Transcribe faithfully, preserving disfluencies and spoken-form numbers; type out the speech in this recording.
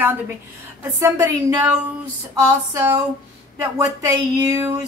Me. Somebody knows also that what they use.